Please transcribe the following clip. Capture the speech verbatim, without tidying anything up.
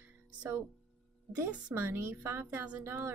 So this money, five thousand dollars,